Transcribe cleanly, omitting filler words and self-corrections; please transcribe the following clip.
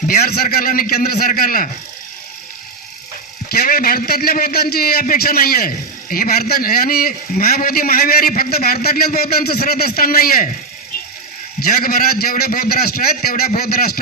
बिहार सरकारला आणि केंद्र सरकारला केवळ भारतातल्या बौद्धांची अपेक्षा नाही आहे ही. भारतात आणि महाबोधी महाविहार ही फक्त भारतातल्याच बौद्धांचं श्रद्धास्थान नाही आहे. जगभरात जेवढे बौद्ध राष्ट्र आहेत, तेवढ्या बौद्ध राष्ट्र.